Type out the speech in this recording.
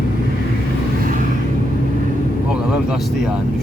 O kadar kaçtı yani.